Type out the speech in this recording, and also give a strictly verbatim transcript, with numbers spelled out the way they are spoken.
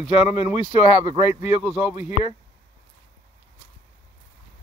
Gentlemen, we still have the great vehicles over here.